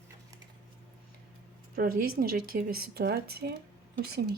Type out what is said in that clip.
Про різні життєві ситуації у сім'ї.